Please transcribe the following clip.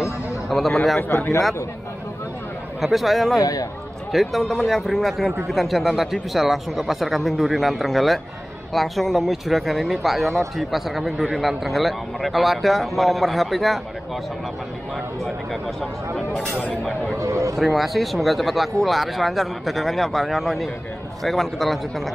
Teman-teman yang berminat, habis Pak Yono. Ya. Jadi teman-teman yang berminat dengan bibitan jantan tadi bisa langsung ke Pasar Kambing Durenan Trenggalek. Langsung nemui juragan ini Pak Yono di Pasar Kambing Durenan Trenggalek. Kalau ada nomor HP-nya 085 230 942 522. Terima kasih, semoga cepat laku, laris lancar untuk dagangannya Pak Yono ini. Baik, kawan, kita lanjutkan lagi.